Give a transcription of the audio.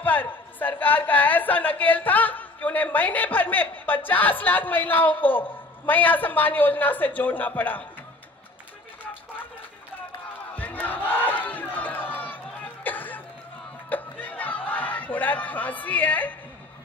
पर सरकार का ऐसा नकेल था कि उन्हें महीने भर में 50 लाख महिलाओं को मैया सम्मान योजना से जोड़ना पड़ा। थोड़ा खांसी है।